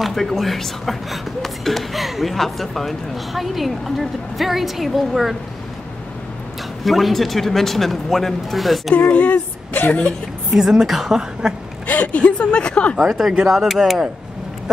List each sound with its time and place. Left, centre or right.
0.0 s speech: centre
6.8 s speech: centre
9.1 s a woman's voice: left
10.5 s speech: centre
11.9 s speech: left
12.9 s speech: centre